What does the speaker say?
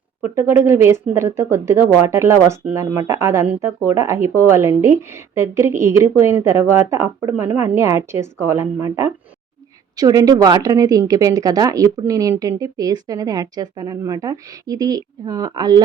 పుట్టగొడుగులు వేసిన తర్వాత కొద్దిగా వాటర్లా వస్తుందన్నమాట. అదంతా కూడా అయిపోవాలండి. దగ్గరికి ఎగిరిపోయిన తర్వాత అప్పుడు మనం అన్నీ యాడ్ చేసుకోవాలన్నమాట. చూడండి, వాటర్ అనేది ఇంకిపోయింది కదా. ఇప్పుడు నేను ఏంటంటే పేస్ట్ అనేది యాడ్ చేస్తానన్నమాట. ఇది అల్లం.